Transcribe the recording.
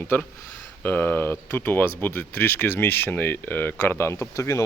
Тут у вас буде трішки зміщений кардан, тобто він у